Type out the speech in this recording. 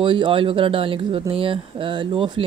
कोई ऑयल वगैरह डालने की ज़रूरत नहीं है। Low flame.